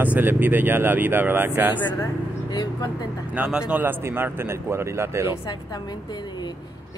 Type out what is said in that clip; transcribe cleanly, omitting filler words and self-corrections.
Se le pide ya la vida, ¿verdad, Cas? Sí, ¿verdad? Contenta. Nada más no lastimarte en el cuadrilátero. Exactamente.